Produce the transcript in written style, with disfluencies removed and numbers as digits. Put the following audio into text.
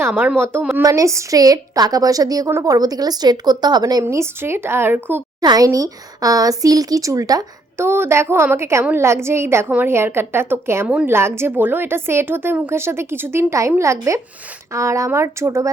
আমার মতো মানে স্ট্রেট, টাকা পয়সা দিয়ে কোনো পরবর্তীকালে স্ট্রেট করতে হবে না, এমনি স্ট্রেট আর খুব শাইনি সিল্কি চুলটা। তো দেখো আমাকে কেমন লাগছে, এই দেখো আমার হেয়ার কাটটা তো কেমন লাগছে বলো। এটা সেট হতে মুখের সাথে কিছুদিন টাইম লাগবে। আর আমার ছোটোবেলা।